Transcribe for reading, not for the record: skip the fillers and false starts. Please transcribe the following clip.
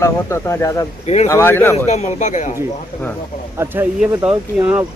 हो तो उतना ज़्यादा आवाज़ ना हो। मलबा गया जी। हाँ। अच्छा, ये बताओ कि यहाँ।